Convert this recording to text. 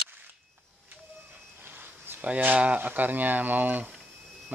Supaya akarnya mau.